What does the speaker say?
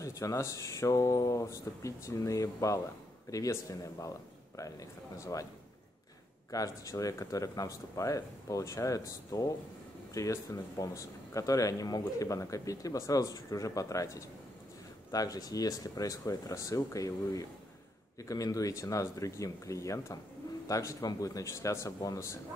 У нас еще вступительные баллы, приветственные баллы, правильно их так называть. Каждый человек, который к нам вступает, получает 100 приветственных бонусов, которые они могут либо накопить, либо сразу чуть уже потратить. Также, если происходит рассылка и вы рекомендуете нас другим клиентам, также вам будут начисляться бонусы.